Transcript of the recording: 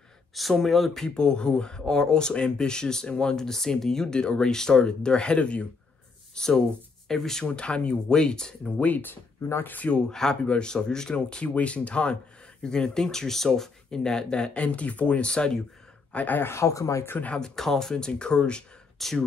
So many other people who are also ambitious and want to do the same thing you did already started. They're ahead of you. So every single time you wait and wait, you're not going to feel happy about yourself. You're just going to keep wasting time. You're going to think to yourself in that empty void inside you, how come I couldn't have the confidence and courage to